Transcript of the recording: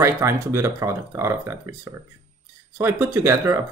Right time to build a product out of that research. So I put together a